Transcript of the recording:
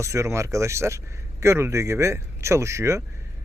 Basıyorum arkadaşlar. Görüldüğü gibi çalışıyor.